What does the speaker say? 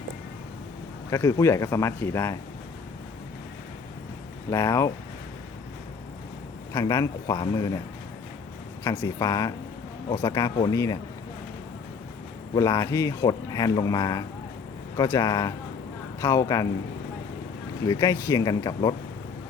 ก็คือผู้ใหญ่ก็สามารถขี่ได้ แล้ว ทางด้านขวามือเนี่ย คันสีฟ้าโอซาก้าโพนี่เนี่ย เวลาที่หดแฮนด์ลงมา ก็จะเท่ากัน หรือใกล้เคียงกันกับรถ